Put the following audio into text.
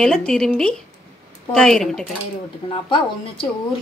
மேலே திரும்பி தயிர் விட்டுக்கலாம். தயிர் விட்டுக்கணும். அப்போ ஒன்றுச்சு ஊறி.